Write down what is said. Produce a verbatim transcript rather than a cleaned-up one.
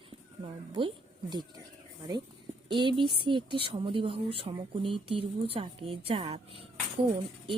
নব্বই ডিগ্রি। এবারে এবিসি একটি সমদ্বিবাহু সমকোণী ত্রিভুজ আঁকে, যার কোণ।